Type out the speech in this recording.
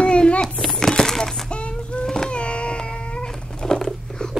And let's see what's in here.